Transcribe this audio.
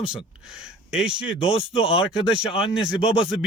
Musun? Eşi, dostu, arkadaşı, annesi, babası.